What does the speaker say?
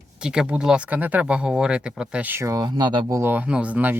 Тільки, будь ласка, не треба говорити про те, що треба було, ну, навіть.